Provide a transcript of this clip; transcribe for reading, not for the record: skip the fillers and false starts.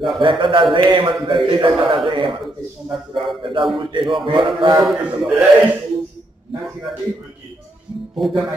Recanto das Emas, Recanto das Emas. Da Luz, teve uma boa tarde. 10. Na geladeira.